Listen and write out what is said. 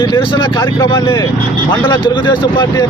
ఈ నిరసన కార్యక్రమాన్ని మండల తెలుగుదేశం పార్టీ.